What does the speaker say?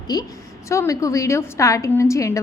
So మీకు video starting నుంచి end.